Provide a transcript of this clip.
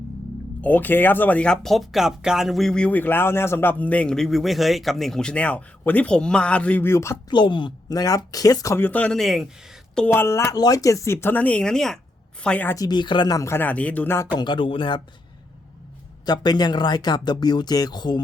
โอเคครับ สวัสดีครับ พบกับการรีวิวอีกแล้วนะสำหรับเน่งรีวิวไม่เคยกับเน่งของ Channel วันนี้ผมมารีวิวพัดลมนะครับเคสคอมพิวเตอร์นั่นเอง ตัวละ 170 เท่านั้นเองนะเนี่ย ไฟ RGB กระหน่ำขนาดนี้ดูหน้ากล่องก็รู้นะครับ จะเป็นอย่างไรกับ WJ Cool.